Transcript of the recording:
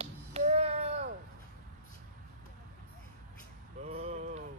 Boo!